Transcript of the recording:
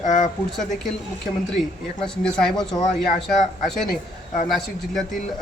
पुढचा देखील मुख्यमंत्री एकनाथ शिंदे साहेबच व्हावा या आशेने नाशिक जिल्ह्यातील.